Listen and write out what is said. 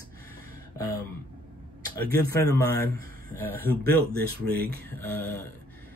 A good friend of mine who built this rig,